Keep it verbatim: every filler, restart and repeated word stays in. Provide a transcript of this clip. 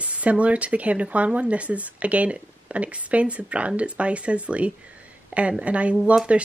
Similar to the Kevyn Aucoin one, this is again an expensive brand, it's by Sisley, um, and I love their